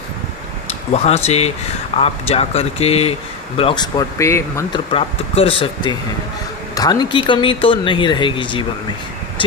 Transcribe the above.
वहाँ से आप जा कर के ब्लॉग स्पॉट पे मंत्र प्राप्त कर सकते हैं। धन की कमी तो नहीं रहेगी जीवन में।